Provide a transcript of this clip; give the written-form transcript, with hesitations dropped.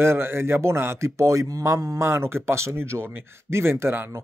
Per gli abbonati, poi man mano che passano i giorni diventeranno.